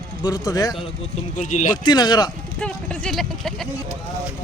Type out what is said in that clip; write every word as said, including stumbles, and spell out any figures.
ಬರುತ್ತದೆ. ತುಮಕೂರು ಜಿಲ್ಲೆ. ಭಕ್ತಿನಗರ. ತುಮಕೂರು ಜಿಲ್ಲೆ.